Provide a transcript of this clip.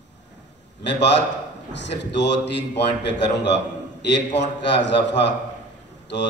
मैं बात सिर्फ 2-3 पॉइंट पे करूंगा। एक पॉइंट का इजाफा तो।